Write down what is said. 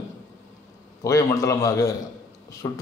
புகை மண்டலமாக சுற்று.